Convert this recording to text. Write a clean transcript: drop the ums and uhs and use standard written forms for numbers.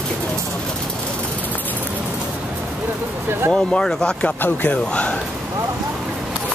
Walmart of Acapulco.